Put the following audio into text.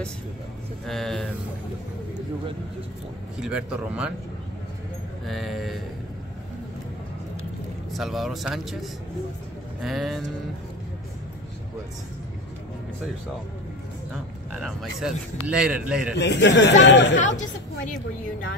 Gilberto Roman, Salvador Sanchez, and who else? You can say yourself. No, I know myself. Later, later. So, how disappointed were you not